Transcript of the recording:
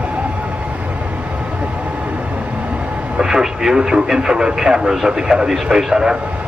The first view through infrared cameras at the Kennedy Space Center.